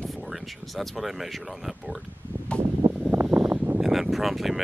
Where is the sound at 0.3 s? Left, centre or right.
Centre.